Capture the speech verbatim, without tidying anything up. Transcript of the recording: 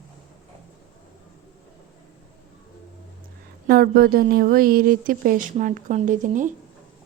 ನೋಡ್ಬೋದು ನೀವು, ಈ ರೀತಿ ಪೇಸ್ಟ್ ಮಾಡ್ಕೊಂಡಿದ್ದೀನಿ.